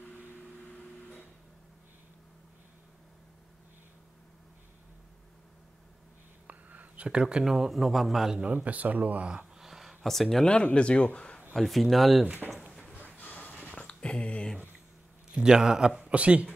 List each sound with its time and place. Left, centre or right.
6.4 s whispering: right
7.1 s a man's voice: centre
8.5 s speech: right
9.6 s a sound: centre
10.0 s a man's voice: centre
10.4 s speech: left
11.1 s a sound: left
11.5 s a man's voice: centre
13.2 s a sound: left
13.7 s a sound: left
15.3 s a man's voice: centre
16.0 s speech: right